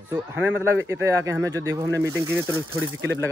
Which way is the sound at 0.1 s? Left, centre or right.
Centre.